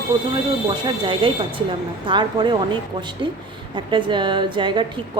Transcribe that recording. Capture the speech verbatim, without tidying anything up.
প্রথমে তো বসার জায়গাই পাচ্ছিলাম না, তারপরে অনেক কষ্টে একটা জায়গা ঠিক।